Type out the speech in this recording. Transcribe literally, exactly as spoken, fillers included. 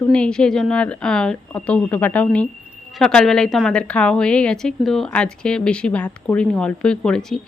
নেই, সেই জন্য আর অত হুটোপাটাও নেই। সকালবেলায় তো আমাদের খাওয়া হয়ে গেছে, কিন্তু আজকে বেশি ভাত করিনি, অল্পই করেছি।